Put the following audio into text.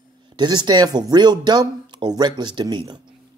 Does it stand for real dumb or reckless demeanor?